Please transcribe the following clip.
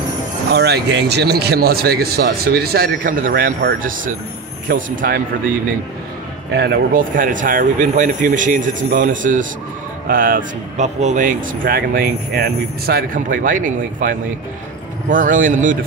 All right, gang, Jim and Kim, Las Vegas Slots. So we decided to come to the Rampart just to kill some time for the evening. And we're both kind of tired. We've been playing a few machines, hit some bonuses, some Buffalo Link, some Dragon Link, and we've decided to come play Lightning Link finally. We weren't really in the mood to